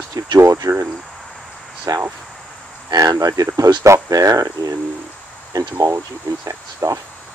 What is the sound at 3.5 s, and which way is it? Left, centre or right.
Speech, right.